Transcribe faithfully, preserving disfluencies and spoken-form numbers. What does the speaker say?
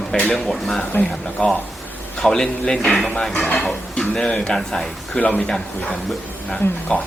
ไปเรื่องบทมากเลยครับ แล้วก็เขาเล่นเล่นดีมากๆอยู่แล้วเขา inner การใส่คือเรามีการคุยกันเบื้องนะก่อน